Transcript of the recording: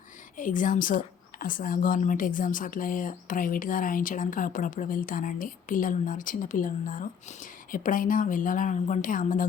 Exams, government exams అట్లా ప్రైవేట్గా రాయించడానికి అప్పుడప్పుడు వెళ్తానండి. పిల్లలు ఉన్నారు, చిన్న పిల్లలు ఉన్నారు. ఎప్పుడైనా వెళ్ళాలని అనుకుంటే అమ్మ దగ్గర.